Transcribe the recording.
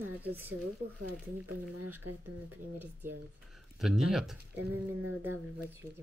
А тут все выпухло, а ты не понимаешь, как там, например, сделать. Да нет. Там именно выдавливать, видимо.